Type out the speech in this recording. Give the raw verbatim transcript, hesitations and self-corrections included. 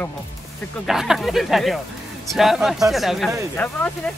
せっかくダメだよ。邪魔しちゃダメだよ。邪魔はしない。